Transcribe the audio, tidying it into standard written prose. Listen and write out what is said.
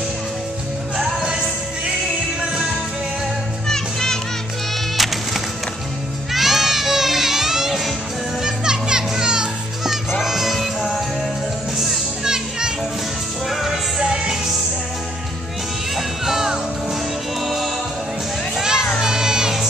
Loudest thing in my head. Just like that, girl. Come on, Jay. Come on, Jay. Words that you said.